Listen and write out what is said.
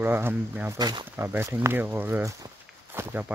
थोड़ा हम यहाँ पर बैठेंगे और पूजा पाठ।